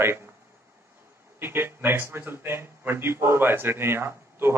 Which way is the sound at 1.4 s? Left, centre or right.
Right.